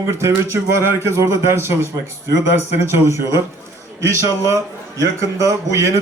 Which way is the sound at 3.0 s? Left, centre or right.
Right.